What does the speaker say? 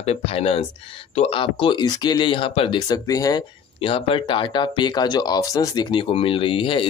पे फाइनेंस। तो आपको इसके लिए यहाँ पर देख सकते हैं, यहाँ पर टाटा पे का जो ऑप्शंस देखने को मिल रही है।